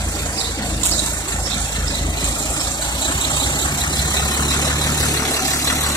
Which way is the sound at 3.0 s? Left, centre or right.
Left.